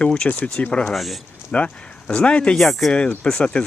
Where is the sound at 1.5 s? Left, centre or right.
Left.